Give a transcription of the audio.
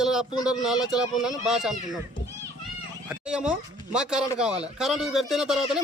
అప్పు ఉండరు, 4 లక్షలు అప్పు ఉండని భాష అంటున్నాడు. ఏమో మాకు కరెంట్ కావాలి, కరెంటు పెడితేనే తర్వాతనే.